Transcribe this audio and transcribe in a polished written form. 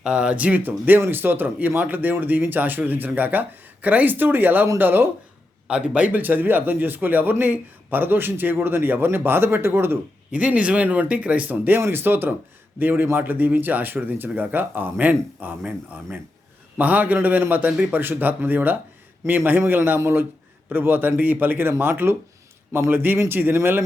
జీవితం. దేవునికి స్తోత్రం. ఈ మాటలు దేవుడు దీవించి ఆశీర్వదించను కాక. క్రైస్తవుడు ఎలా ఉండాలో అది బైబిల్ చదివి అర్థం చేసుకోవాలి. ఎవరిని పరదోషం చేయకూడదండి, ఎవరిని బాధ పెట్టకూడదు. ఇది నిజమైనటువంటి క్రైస్తవం. దేవునికి స్తోత్రం. దేవుడి మాటలు దీవించి ఆశీర్వదించను గాక. Amen, amen, amen. మహాగణుడైన మా తండ్రి, పరిశుద్ధాత్మ దేవుడా, మీ మహిమగల నామంలో ప్రభువా తండ్రి, ఈ పలికిన మాటలు మమ్మల్ని దీవించి దినమేళ.